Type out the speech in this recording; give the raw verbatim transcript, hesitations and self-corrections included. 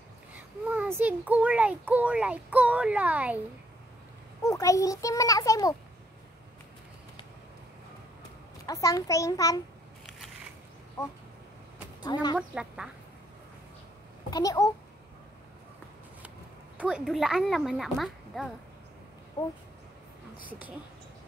Ma, si gulay, gulay, gulay. Oh, kay healthy man na sa imo. Asang frying pan? Oh. Kinamot lata. Kani oh. Puy, dulaan laman na ma. Duh. Oh. Sige.